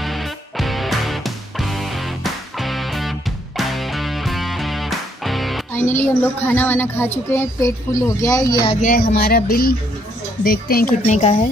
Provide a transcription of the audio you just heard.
Finally हम लोग खाना वाना खा चुके हैं, पेट फुल हो गया है। ये आ गया है हमारा बिल, देखते हैं कितने का है।